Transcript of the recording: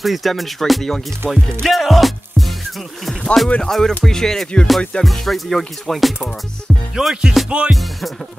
Please demonstrate the Yoinky Sploinky. Get up! I would appreciate it if you would both demonstrate the Yoinky Sploinky for us. Yoinky Sploink!